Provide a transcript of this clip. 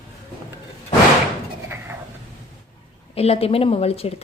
எல்லாத்தையுமே நம்ம வலிச்சு எடுத்து.